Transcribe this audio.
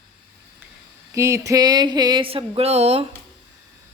की इथे हे सगळं.